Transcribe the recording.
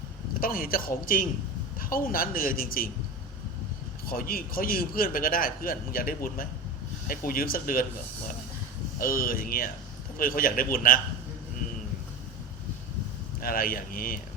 จะต้องเห็นจากของจริง เท่านั้นเลยจริงๆขอยืมเพื่อนไปก็ได้เพื่อนมึงอยากได้บุญไหม ให้กูยืมสักเดือนเหรอว่า อย่างเงี้ยถ้าเพื่อนเขาอยากได้บุญนะ อะไรอย่างนี้